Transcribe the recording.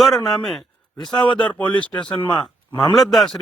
વગર નામે વિસાવદર પોલીસ સ્ટેશનમાં મામલતદાર.